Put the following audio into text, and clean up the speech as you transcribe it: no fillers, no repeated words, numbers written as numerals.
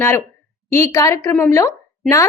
ఈ కార్యక్రమంలో.